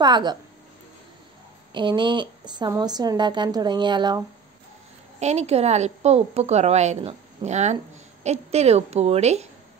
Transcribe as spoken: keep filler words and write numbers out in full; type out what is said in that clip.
പാകം. ഇനി സമൂസ ഉണ്ടാക്കാൻ തുടങ്ങിയാലോ? എനിക്കൊരല്പം ഉപ്പ് കുറവായിരുന്നു. ഞാൻ ഇത്തിരി ഉപ്പ് കൂടി.